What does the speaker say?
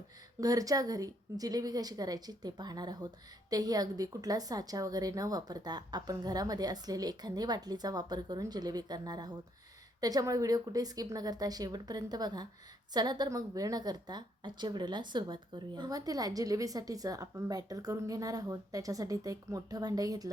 घरच्या घरी जिलेबी कशी करायची ते पाहणार आहोत. तेही अगदी कुठलाच साचा वगैरे न वापरता आपण घरामध्ये असलेले एखादी बाटलीचा वापर करून जिलेबी करणार आहोत. त्याच्यामुळे व्हिडिओ कुठे स्किप न करता शेवटपर्यंत बघा. चला तर मग वेळ न करता आजच्या व्हिडिओला सुरुवात करूया. सुरुवातीला जिलेबीसाठीचं आपण बॅटर करून घेणार आहोत. त्याच्यासाठी ते एक मोठं भांडं घेतलं.